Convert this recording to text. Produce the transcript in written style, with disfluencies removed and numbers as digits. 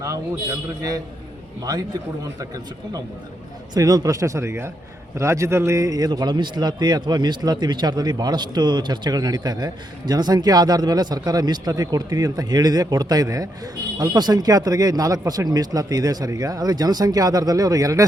ನಾವು ಜನರಿಗೆ ಮಾಹಿತಿ ಕೊಡುವಂಥ ಕೆಲಸಕ್ಕೂ ನಾವು ಮುಂದೆ. ಸರ್, ಇನ್ನೊಂದು ಪ್ರಶ್ನೆ ಸರ್. ಈಗ ರಾಜ್ಯದಲ್ಲಿ ಏನು ಒಳ ಮೀಸಲಾತಿ ಅಥವಾ ಮೀಸಲಾತಿ ವಿಚಾರದಲ್ಲಿ ಭಾಳಷ್ಟು ಚರ್ಚೆಗಳು ನಡೀತಾ ಇದೆ. ಜನಸಂಖ್ಯೆ ಆಧಾರದ ಮೇಲೆ ಸರ್ಕಾರ ಮೀಸಲಾತಿ ಕೊಡ್ತೀನಿ ಅಂತ ಹೇಳಿದೆ, ಕೊಡ್ತಾ ಇದೆ. ಅಲ್ಪಸಂಖ್ಯಾತರಿಗೆ 4% ಮೀಸಲಾತಿ ಇದೆ ಸರ್ ಈಗ. ಆದರೆ ಜನಸಂಖ್ಯೆ ಆಧಾರದಲ್ಲಿ ಅವರು ಎರಡನೇ.